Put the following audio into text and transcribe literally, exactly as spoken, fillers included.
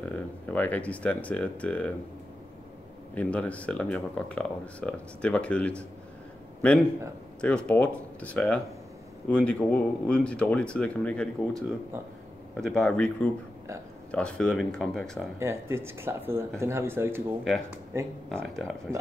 Øh, jeg var ikke rigtig i stand til at øh, ændre det, selvom jeg var godt klar over det, så, så det var kedeligt. Men Ja. det er jo sport, desværre. Uden de gode, uden de dårlige tider kan man ikke have de gode tider. Nej. Og det er bare at regroup. Ja. Det er også fedt at vinde comeback sejr. Ja, det er klart federe. Den har vi stadig til gode. Ja. Ikke? Nej, det har vi faktisk.